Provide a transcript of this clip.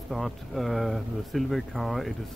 Start the Silvercar. It is